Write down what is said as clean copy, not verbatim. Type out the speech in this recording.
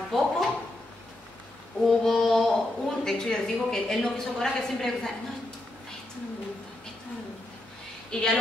Poco hubo un, de hecho ya os digo que él no quiso cobrar, que siempre decía: no, esto no me gusta, esto no me gusta. Y ya.